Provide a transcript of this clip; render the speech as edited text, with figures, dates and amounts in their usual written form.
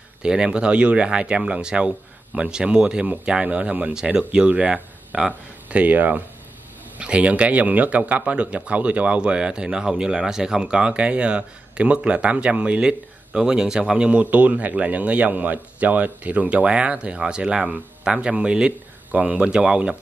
Thì anh em có thể dư ra 200, lần sau mình sẽ mua thêm một chai nữa thì mình sẽ được dư ra. Đó, thì những cái dòng nhớt cao cấp đó được nhập khẩu từ châu Âu về thì nó hầu như là nó sẽ không có cái mức là 800 ml. Đối với những sản phẩm như Motul hoặc là những cái dòng mà cho thị trường châu Á thì họ sẽ làm 800 ml, còn bên châu Âu nhập.